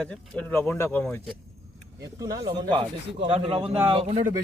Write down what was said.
একটু লবণটা কম হয়েছে। একটু না, লবণটা বেশি কম। লবণ দাও। লবণটা একটু।